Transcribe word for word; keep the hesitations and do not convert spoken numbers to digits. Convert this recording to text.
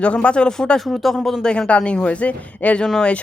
যখন বাচ্চাগুলো ফোটা শুরু তখন পর্যন্ত এখানে টার্নিং হয়েছে, এর জন্য এই।